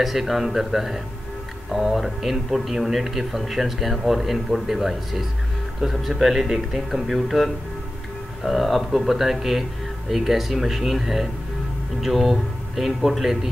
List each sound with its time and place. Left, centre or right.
0.0 s speech: centre